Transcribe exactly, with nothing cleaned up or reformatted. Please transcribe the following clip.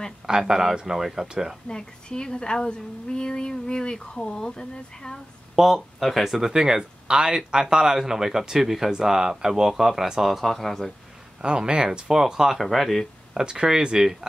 I thought I was gonna wake up too. Next to you, because I was really, really cold in this house. Well, okay, so the thing is, I, I thought I was gonna wake up too because uh, I woke up and I saw the clock and I was like, oh man, it's four o'clock already. That's crazy.